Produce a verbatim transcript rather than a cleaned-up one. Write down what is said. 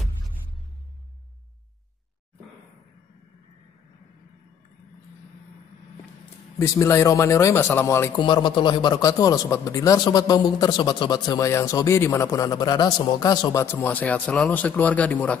Bismillahirrahmanirrahim. Assalamualaikum warahmatullahi wabarakatuh. Halo Sobat Bediler, Sobat Bang Bungter, Sobat-sobat semua yang sobi dimanapun Anda berada. Semoga sobat semua sehat selalu, sekeluarga dimurahkan.